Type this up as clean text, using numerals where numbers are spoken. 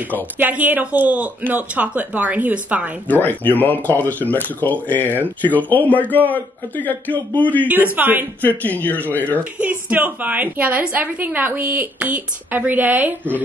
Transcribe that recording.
Mexico. Yeah, he ate a whole milk chocolate bar and he was fine. Right. Your mom called us in Mexico and she goes, oh my God, I think I killed Booty. He was fine. 15 years later. He's still fine. Yeah, that is everything that we eat every day.